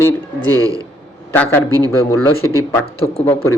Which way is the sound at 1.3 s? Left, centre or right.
Centre.